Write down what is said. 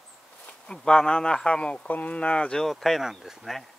バナナ葉もこんな状態なんですね。